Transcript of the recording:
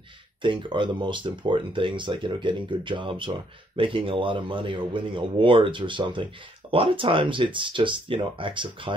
think are the most important things, like, getting good jobs or making a lot of money or winning awards or something. A lot of times it's just, acts of kindness.